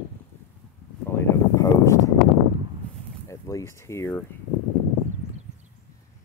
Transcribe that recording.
Probably another post, at least here.